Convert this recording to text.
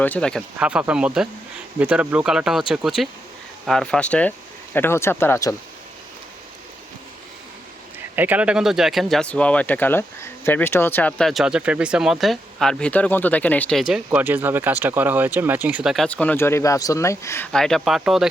রয়েছে। দেখেন হাফ হাফের মধ্যে, ভিতরে ব্লু কালারটা হচ্ছে কুচি, আর ফার্স্টে এটা হচ্ছে আপনার আঁচল। এই কালারটা কিন্তু দেখেন জাস্ট ওয়াও একটা কালার। ফেব্রিক্সটা হচ্ছে আপনার জর্জেট ফেব্রিক্সের মধ্যে, আর ভিতরে কিন্তু দেখেন স্টেজে গর্জিয়াসভাবে কাজটা করা হয়েছে, ম্যাচিং সুতা কাজ, কোনো জরি বা অপশন নাই। আর এটা পাটটাও।